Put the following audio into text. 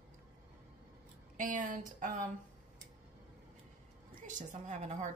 And, gracious, I'm having a hard